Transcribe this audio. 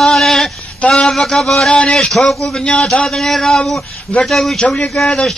Taveka baranê ji kok û binyata dinê rabû girte wî çewlîke deşta.